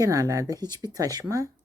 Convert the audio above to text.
Kenarlarda hiçbir taşma.